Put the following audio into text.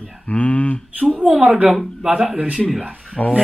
Semua marga Batak dari sinilah.